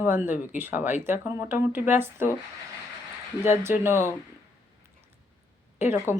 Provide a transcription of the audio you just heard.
বান্ধবী কি সবাই তো এখন মোটামুটি ব্যস্ত, যার জন্য এরকম।